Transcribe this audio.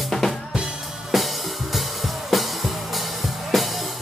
(no speech)